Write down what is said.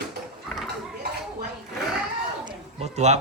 บ่ตั๋ว